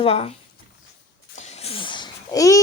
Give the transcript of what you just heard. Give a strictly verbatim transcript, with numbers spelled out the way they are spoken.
Два. І.